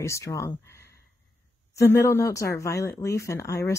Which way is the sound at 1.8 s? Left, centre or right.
Left.